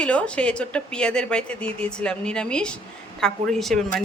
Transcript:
সেই এঁচোড়টা পিয়াদের বাড়িতে দিয়ে দিয়েছিলাম নিরামিষ ঠাকুর হিসেবে, মানে।